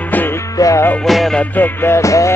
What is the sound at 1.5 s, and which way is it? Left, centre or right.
Music, left.